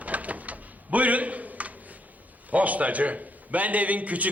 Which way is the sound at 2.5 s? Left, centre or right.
Right.